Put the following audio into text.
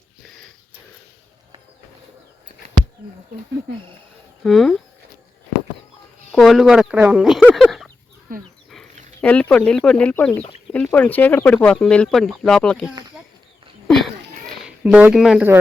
కోళ్ళు కూడా ఇక్కడే ఉన్నాయి. వెళ్ళిపోండి వెళ్ళిపోండి వెళ్ళిపోండి వెళ్ళిపోండి, చీకటి పడిపోతుంది, వెళ్ళిపోండి లోపలికి. భోగి మంట.